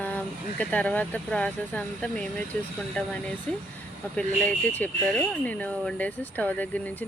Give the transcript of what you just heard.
ఇంకా తర్వాత ప్రాసెస్ అంతా మేమే చూసుకుంటాం అనేసి మా పిల్లలు అయితే చెప్పారు. నేను వండేసి స్టవ్ దగ్గర నుంచి.